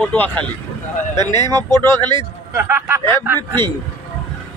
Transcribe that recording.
Patuakhali. The name of Patuakhali, everything.